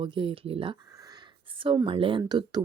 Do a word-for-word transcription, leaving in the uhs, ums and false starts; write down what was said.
ಹೋಗೇ ಇರಲಿಲ್ಲ. ಸೊ ಮಳೆ ಅಂತೂ.